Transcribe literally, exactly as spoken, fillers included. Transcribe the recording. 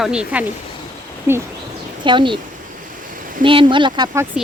วนี้ค่ะนี่ นี่ แถวนี้ แม่นเหมือนล่ะค่ะผักเสี